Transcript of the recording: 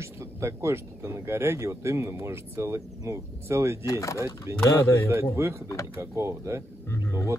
Что-то такое, что ты на коряге вот именно можешь целый день, да, тебе не надо ждать выхода никакого, да, что вот.